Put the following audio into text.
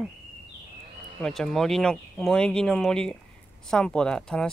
もうちゃん、萌木の森散歩だ。楽し